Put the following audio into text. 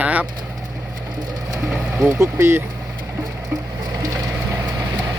นะครับ ปลูกทุกปี